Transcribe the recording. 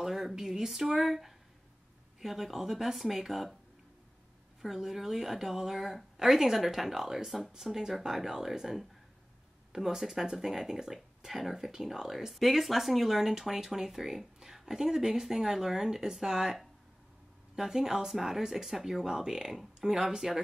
Beauty store. You have like all the best makeup for literally $1. Everything's under $10. Some things are $5, and the most expensive thing I think is like $10 or $15. Biggest lesson you learned in 2023? I think the biggest thing I learned is that nothing else matters except your well-being. I mean, obviously other